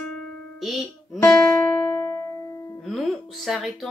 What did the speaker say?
et Mi. Nous s'arrêtons.